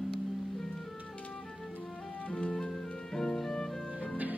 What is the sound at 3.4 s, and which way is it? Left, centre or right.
Music, left.